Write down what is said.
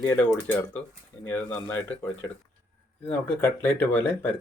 മല്ലിയില കൂടി ചേർത്തു. ഇനി അത് നന്നായിട്ട് കുഴച്ചെടുക്കും. ഇത് നമുക്ക് കട്ട്ലേറ്റ് പോലെ പരത്തി.